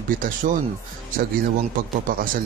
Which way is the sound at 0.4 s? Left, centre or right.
Right.